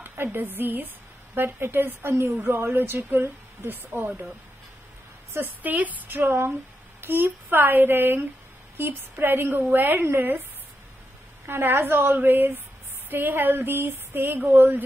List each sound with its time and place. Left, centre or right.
0.0 s a woman's voice: right
5.3 s a woman's voice: right
11.4 s a woman's voice: right